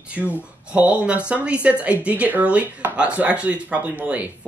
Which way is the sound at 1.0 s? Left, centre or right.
Centre.